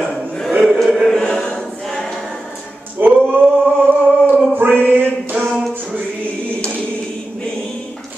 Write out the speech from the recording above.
Burdens down. Oh, my friend, don't treat me.